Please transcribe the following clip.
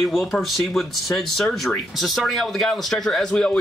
will proceed with said surgery. So starting out with the guy on the stretcher, as we always